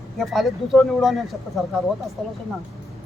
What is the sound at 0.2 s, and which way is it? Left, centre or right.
Speech, centre.